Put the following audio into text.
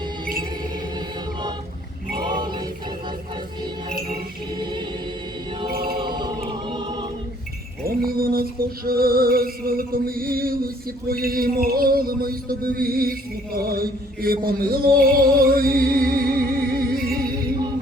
Помилуй нас, Боже, з великомилості Твоєї, молимось Тобі, вислухай і помилуй.